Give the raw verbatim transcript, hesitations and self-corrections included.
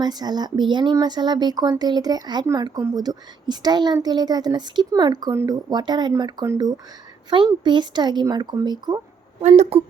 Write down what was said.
ಮಸಾಲ, ಬಿರಿಯಾನಿ ಮಸಾಲ ಬೇಕು ಅಂತೇಳಿದರೆ ಆ್ಯಡ್ ಮಾಡ್ಕೊಬೋದು. ಇಷ್ಟ ಇಲ್ಲ ಅಂತೇಳಿದರೆ ಅದನ್ನು ಸ್ಕಿಪ್ ಮಾಡಿಕೊಂಡು ವಾಟರ್ ಆ್ಯಡ್ ಮಾಡಿಕೊಂಡು ಫೈನ್ ಪೇಸ್ಟಾಗಿ ಮಾಡ್ಕೊಬೇಕು. ಒಂದು ಕುಕ್.